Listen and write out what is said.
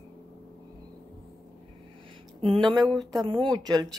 No me gusta mucho el